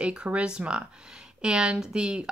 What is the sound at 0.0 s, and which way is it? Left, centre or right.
Speech, right.